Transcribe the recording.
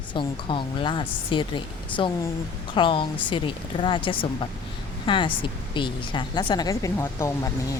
ทรงครองราชสิริทรงครองสิริราชสมบัติ 50 ปีค่ะ ลักษณะก็จะเป็นหัวตรงแบบนี้